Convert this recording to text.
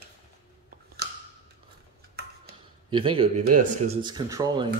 You think it would be this because it's controlling.